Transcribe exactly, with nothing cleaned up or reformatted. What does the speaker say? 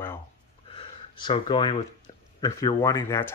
Well. So going with, if you're wanting that.